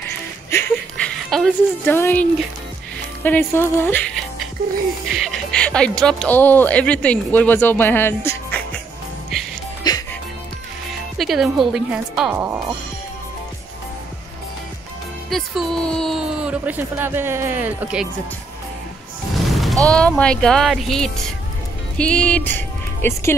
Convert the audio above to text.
I was just dying when I saw that. I dropped everything what was on my hand. Look at them holding hands. Aww. This food, Operation Falafel. Okay, exit. Oh my god, heat. Heat is killing.